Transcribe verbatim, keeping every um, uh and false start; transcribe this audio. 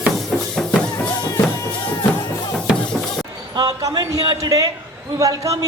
Uh, come in here today. We welcome.